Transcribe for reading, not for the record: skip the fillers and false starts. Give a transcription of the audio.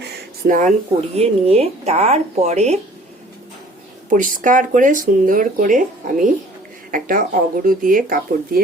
স্নান করিয়ে নিয়ে তারপরে পরিষ্কার করে সুন্দর করে আমি একটা অগরু দিয়ে কাপড় দিয়ে।